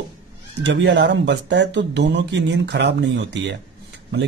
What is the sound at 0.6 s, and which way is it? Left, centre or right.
Speech, right.